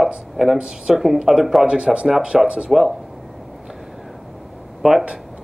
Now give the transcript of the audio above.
And I'm certain other projects have snapshots as well. But